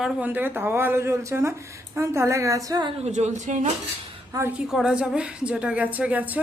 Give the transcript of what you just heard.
আমার ফোন থেকে তাও আলো জ্বলছে না, তাহলে গেছে আর জ্বলছেই না, আর কি করা যাবে, যেটা গেছে গেছে।